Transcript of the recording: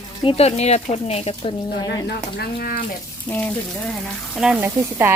มีต้นนี้ละทนแน่กับต้นนี้ ตัวนั้นเนาะกำลังงามแบบ แม่น ขึ้นเลยนะ อันนั้นน่ะคือสิตาย